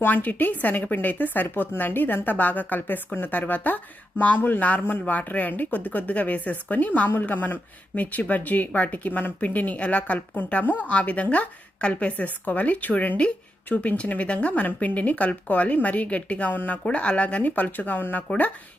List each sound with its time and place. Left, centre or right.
0.0 s a woman's voice: left